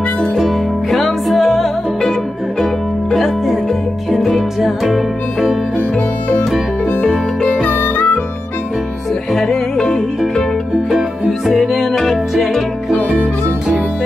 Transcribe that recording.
Comes love, nothing can be done. Comes a headache, you can lose it in a day. Comes a toothache.